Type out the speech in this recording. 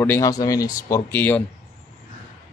Boarding house namin is 4K yun.